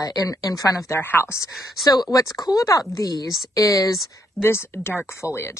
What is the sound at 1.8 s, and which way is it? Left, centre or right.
Speech, left.